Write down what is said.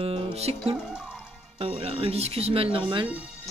C'est cool. Ah, voilà, un Viscus mâle normal.